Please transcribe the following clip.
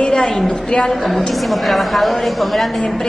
Industrial, con muchísimos trabajadores, con grandes empresas.